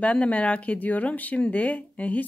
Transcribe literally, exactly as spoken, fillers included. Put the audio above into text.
Ben de merak ediyorum. Şimdi hiç